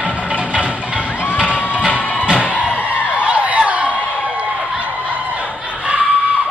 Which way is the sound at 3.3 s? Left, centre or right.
Right.